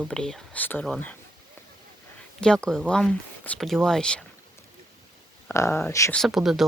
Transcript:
Добрі сторони. Дякую вам. Сподіваюся, що все буде добре.